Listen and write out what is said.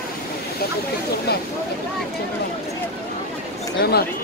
Picture ma. Picture ma. Ayan, ma.